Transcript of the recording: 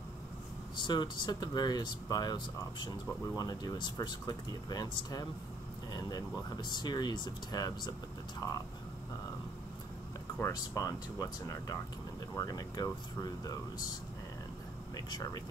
So to set the various BIOS options, what we want to do is first click the Advanced tab, and then we'll have a series of tabs up at the top that correspond to what's in our document, and we're going to go through those and make sure everything